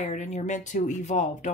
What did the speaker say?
And you're meant to evolve. Don't